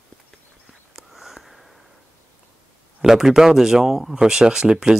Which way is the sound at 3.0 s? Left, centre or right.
Centre.